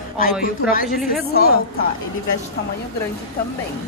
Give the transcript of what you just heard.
Ó, e o cropped ele regula. Solta, ele veste tamanho grande também.